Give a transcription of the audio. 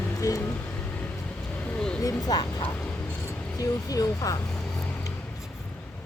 จริง นี่ ริมสระค่ะ ชิวๆค่ะ